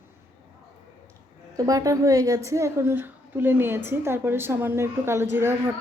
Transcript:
তো বাটা হয়ে গেছে, এখন তুলে নিয়েছি। তারপরে সামান্য একটু কালো জিরা।